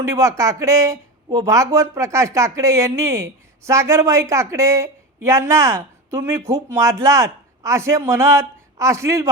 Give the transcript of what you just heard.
कोंडिबा काकडे व भागवत प्रकाश काकडे यांनी सागरबाई काकडे यांना तुम्ही खूप माजलात असे म्हणत अश्लील.